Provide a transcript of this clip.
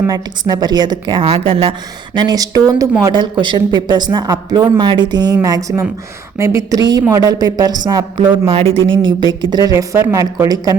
ಮ್ಯಾಥಮೆಟಿಕ್ಸ್ನ ಬರೆಯೋದಕ್ಕೆ ಆಗಲ್ಲ. ನಾನು ಎಷ್ಟೊಂದು ಮಾಡೆಲ್ ಕ್ವಶನ್ ಪೇಪರ್ಸ್ನ ಅಪ್ಲೋಡ್ ಮಾಡಿದ್ದೀನಿ. Maximum may be 3 model ಪೇಪರ್ಸ್ನ upload ಮಾಡಿದ್ದೀನಿ. ನೀವು ಬೇಕಿದ್ದರೆ ರೆಫರ್ ಮಾಡ್ಕೊಳ್ಳಿ.